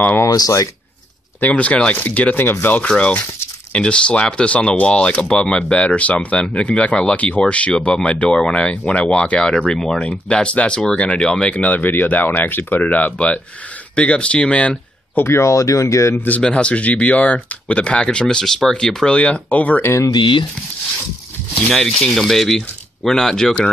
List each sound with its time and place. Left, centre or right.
0.2 s speech: left
1.4 s speech: centre
15.2 s speech: left
16.3 s speech: centre
19.8 s speech: left
20.1 s speech: left
21.6 s speech: centre